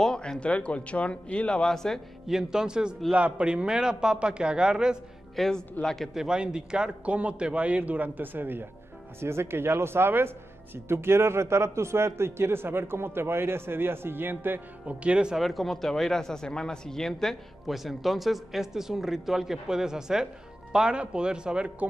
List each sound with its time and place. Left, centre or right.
0.0 s speech: centre
2.2 s a man's voice: centre
5.3 s speech: centre
6.1 s a man's voice: centre; by 8.6 s right
9.2 s a man's voice: right
14.9 s a man's voice: right
15.3 s speech: centre